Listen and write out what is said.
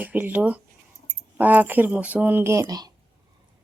पिल्लू पाखीर मुसून गेले.